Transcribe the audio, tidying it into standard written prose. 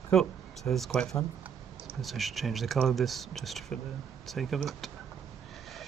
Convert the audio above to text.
Cool, so this is quite fun. I suppose I should change the color of this just for the sake of it.